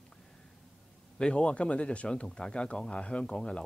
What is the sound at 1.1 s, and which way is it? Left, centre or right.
Speech, left.